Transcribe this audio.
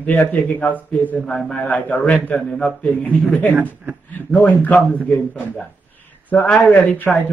They are taking up space in my mind like a rent, and they're not paying any rent. No income is gained from that. So I really try to